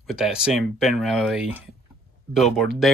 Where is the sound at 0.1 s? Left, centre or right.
Centre.